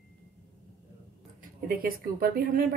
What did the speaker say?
ये देखिए इसके ऊपर भी हमने।